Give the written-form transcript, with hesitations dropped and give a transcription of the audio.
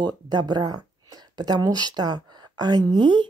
добра, потому что они